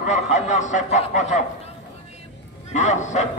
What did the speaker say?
Hanya sepak pojok. Ya, sepak.